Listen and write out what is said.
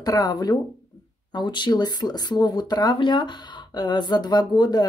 Травлю. Научилась слову травля за 2 года.